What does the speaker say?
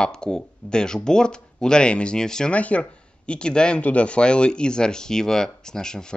Папку Dashboard, удаляем из нее все нахер и кидаем туда файлы из архива с нашим.